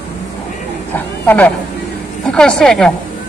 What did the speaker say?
Allora, ti consegno.